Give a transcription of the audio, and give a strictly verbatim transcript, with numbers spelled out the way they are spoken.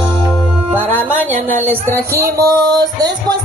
Para mañana les trajimos después.